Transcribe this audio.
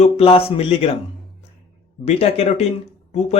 Plus milligram, beta carotene 2.